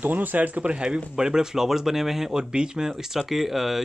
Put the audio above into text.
दोनों साइड्स के ऊपर हैवी बड़े बड़े फ्लावर्स बने हुए हैं और बीच में इस तरह के।